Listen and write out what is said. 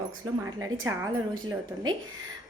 బాక్స్లో మాట్లాడి చాలా రోజులు అవుతుంది.